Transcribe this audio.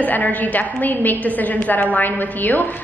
Energy, definitely make decisions that align with you.